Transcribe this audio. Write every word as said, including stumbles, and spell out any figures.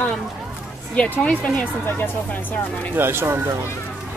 Um, yeah, Tony's been here since I guess opening ceremony. Yeah, I saw him down.